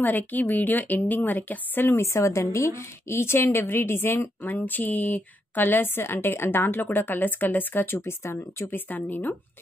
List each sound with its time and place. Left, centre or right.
0.0 s a woman's voice: left